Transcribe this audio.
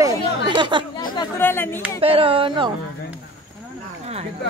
La estatura de la niña. Pero no.